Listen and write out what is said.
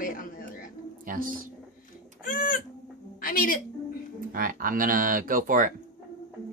Wait on the other end. Yes. I made it. Alright, I'm gonna go for it.